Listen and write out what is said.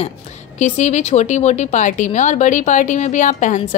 किसी भी छोटी मोटी पार्टी में और बड़ी पार्टी में भी आप पहन सकते।